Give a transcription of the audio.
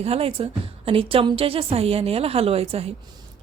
घालायचं आणि चमच्याच्या साहाय्याने याला हलवायचं आहे.